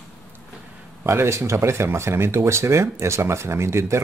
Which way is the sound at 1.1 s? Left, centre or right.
Right.